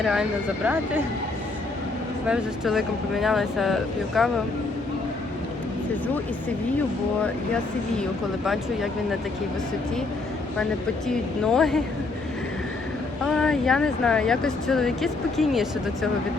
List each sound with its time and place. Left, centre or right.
0.0 s speech: centre
2.2 s speech: centre
11.1 s speech: centre
13.2 s speech: centre